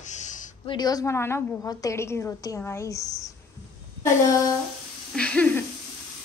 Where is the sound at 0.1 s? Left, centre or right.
Left.